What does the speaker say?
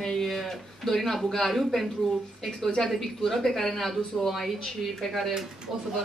Dorina Bugariu pentru expoziția de pictură pe care ne-a adus-o aici și pe care o să vă